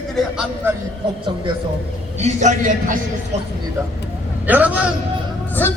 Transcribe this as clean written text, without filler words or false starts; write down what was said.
들의 앞날이 걱정돼서 이 자리에 다시 섰습니다. 여러분,